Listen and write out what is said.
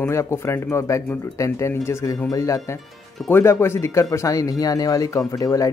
दोनों ही आपको फ्रंट में और बैक में 10-10 इंचेस के देखने को मिल जाते हैं। तो कोई भी आपको ऐसी दिक्कत परेशानी नहीं आने वाली, कंफर्टेबल।